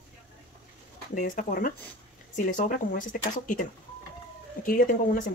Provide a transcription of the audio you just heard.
De esta forma. Si les sobra, como es este caso, quítenlo. Aquí ya tengo unas.